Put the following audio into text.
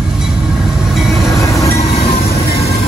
(no speech)